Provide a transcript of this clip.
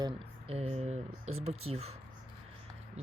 З боків.